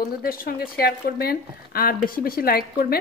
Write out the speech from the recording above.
বন্ধুদের সঙ্গে শেয়ার করবেন আর বেশি বেশি লাইক করবেন।